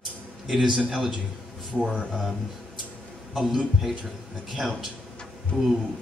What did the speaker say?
It is an elegy for a lute patron, a count, who